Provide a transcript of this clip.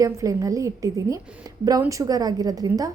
ಫ್ಲೇಮ್ನಲ್ಲಿ ಇಟ್ಟಿದ್ದೀನಿ. Brown sugar ಆಗಿರೋದ್ರಿಂದ.